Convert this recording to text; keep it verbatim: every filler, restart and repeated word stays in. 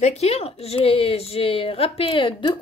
D'accord, j'ai râpé deux.